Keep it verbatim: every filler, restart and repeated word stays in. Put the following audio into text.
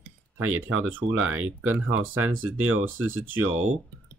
它也跳得出来，根号三十六、四十九。